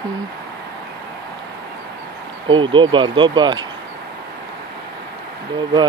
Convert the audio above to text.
O, dobar, dobar. Dobar.